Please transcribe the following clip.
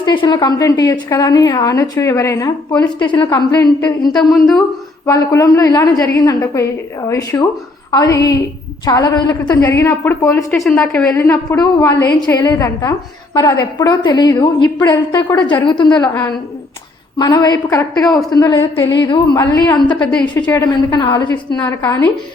స్టేషన్లో కంప్లైంట్ ఇవ్వచ్చు కదా అని అనొచ్చు ఎవరైనా. పోలీస్ స్టేషన్లో కంప్లైంట్ ఇంతకుముందు వాళ్ళ కులంలో ఇలానే జరిగిందంట ఒక ఇష్యూ. అది చాలా రోజుల క్రితం జరిగినప్పుడు పోలీస్ స్టేషన్ దాకా వెళ్ళినప్పుడు వాళ్ళు ఏం చేయలేదంట. మరి అది ఎప్పుడో తెలియదు. ఇప్పుడు వెళ్తే కూడా జరుగుతుందో, మన వైపు కరెక్ట్గా వస్తుందో లేదో తెలియదు. మళ్ళీ అంత పెద్ద ఇష్యూ చేయడం ఎందుకని ఆలోచిస్తున్నారు. కానీ.